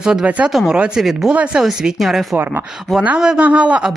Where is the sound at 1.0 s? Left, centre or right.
Centre.